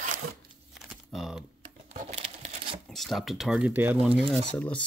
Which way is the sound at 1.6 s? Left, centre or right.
Right.